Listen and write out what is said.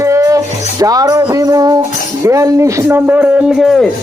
যার অভিমুখ 42 নম্বর রেলগেট।